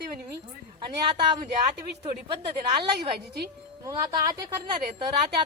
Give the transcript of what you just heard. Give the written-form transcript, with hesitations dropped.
म्हणे मी. आणि आता म्हणजे आतेबीची थोडी पद्धत आहे ना अल्लागी भाजीची, मग आता आते करणार आहे तर आत्या.